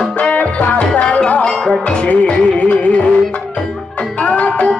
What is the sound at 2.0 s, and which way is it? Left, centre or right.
Music, left.